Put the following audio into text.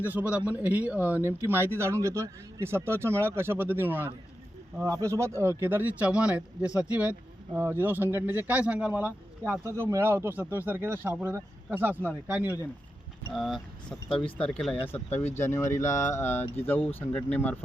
त्यांच्यासोबत आपण ही नेमकी माहिती जाणून घेतोय की 27चा मेळावा कशा पद्धतीने होणार आहे. आपल्यासोबत केदारजी चव्हाण आहेत, जे सचिव आहेत जिजाऊ संघटनेचे. काय सांगाल मला की आजचा जो मेळावा होतो 27 तारखेला शहापूर, कसा असणार आहे, काय नियोजन आहे? 27 तारखेला, या 27 जानेवारीला जिजाऊ संघटनेमार्फत.